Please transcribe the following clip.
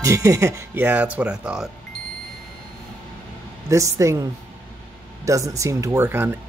Yeah, that's what I thought. This thing doesn't seem to work on